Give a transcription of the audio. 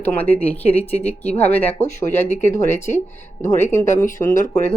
তোমাদের দেখিয়ে দিচ্ছি যে কিভাবে দেখো সোজা দিকে ধরেছি, ধরে কিন্তু আমি সুন্দর করে।